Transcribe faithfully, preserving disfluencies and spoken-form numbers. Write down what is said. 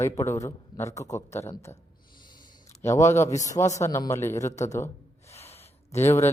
ಭಯಪಡೋರು ನರಕಕ್ಕೆ ಹೋಗ್ತಾರಂತ. ಯಾವಾಗ ವಿಶ್ವಾಸ ನಮ್ಮಲ್ಲಿ ಇರುತ್ತದೋ ದೇವರಲ್ಲಿ.